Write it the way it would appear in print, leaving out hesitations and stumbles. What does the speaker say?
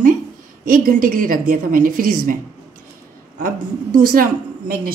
में 1 घंटे के लिए रख दिया था मैंने फ्रिज में। अब दूसरा मैग्नेट।